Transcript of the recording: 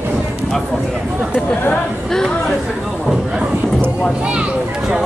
I fucked it up.